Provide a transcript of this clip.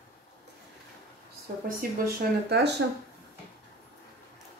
Все, спасибо большое, Наташа.